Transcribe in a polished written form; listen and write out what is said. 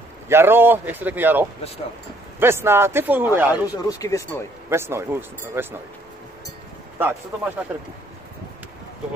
Jaro, jak se řekne jaro? Весна. Vesna, ty furt гуляєш. Русский весной. Весною, весною. Так, co to máš na krku?